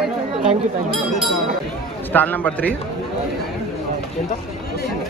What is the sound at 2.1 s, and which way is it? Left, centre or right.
Speech, centre.